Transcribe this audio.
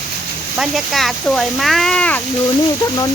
บรรยากาศสวยมาก อยู่นี่ถนน